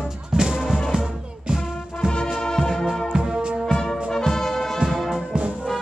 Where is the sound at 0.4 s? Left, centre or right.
Centre.